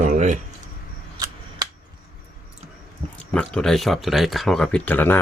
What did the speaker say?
น้องเอ้ย มักตัวใดชอบตัวใดก็เฮาก็พิจารณา